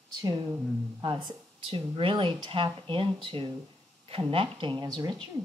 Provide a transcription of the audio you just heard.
To really tap into connecting, as Richard